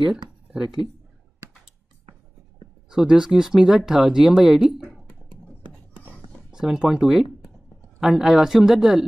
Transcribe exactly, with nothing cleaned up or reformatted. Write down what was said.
Here directly. So this gives me that uh, G M by I D seven point two eight, and I assume that the